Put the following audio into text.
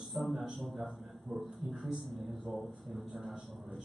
Some national government were increasingly involved in international relations.